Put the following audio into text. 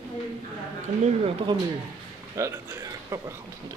Een muur, toch een muur. Oh mijn god.